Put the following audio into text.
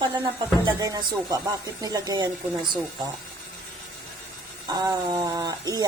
Pala ng paglalagay ng suka. Bakit nilagayan ko ng suka?